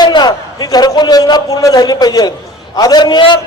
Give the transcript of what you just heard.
ही घरकुल योजना पूर्ण झाली पाहिजे. आदरणीय.